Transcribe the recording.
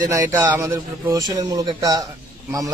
না, এটা আমাদের প্রহসনের মূলক একটা মামলা।